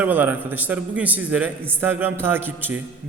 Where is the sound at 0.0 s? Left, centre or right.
Centre.